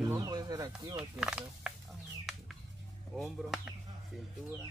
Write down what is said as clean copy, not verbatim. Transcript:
Puede ser aquí o aquí atrás. Hombro, cintura.